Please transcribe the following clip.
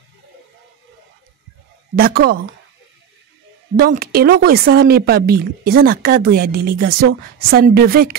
D'accord? Donc eloko esalami epa Bill eza na cadre ya délégation, ça ne devait.